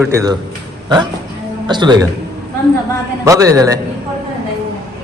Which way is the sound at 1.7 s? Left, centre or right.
Centre.